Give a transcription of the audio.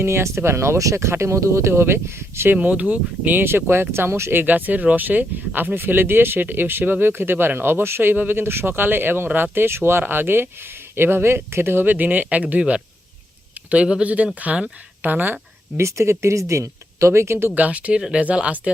নিয়ে আসতে পারেন। অবশ্যই খাঁটি মধু হতে হবে। সেই মধু নিয়ে এসে কয়েক চামচ এই গাছের রসে আপনি ফেলে দিয়ে সেভাবেও খেতে পারেন। অবশ্যই এভাবে কিন্তু সকালে এবং রাতে শোয়ার আগে এভাবে খেতে হবে, দিনে 1-2 বার। তো এইভাবে যদি খান টানা 20 থেকে 30 দিন, তবেই কিন্তু গাছটির রেজাল্ট আস্তে।